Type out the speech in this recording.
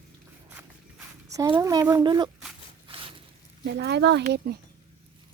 ใส่เบิ่งแม่เบิ่งดูลูก ได้หลายบ่เฮ็ดนี่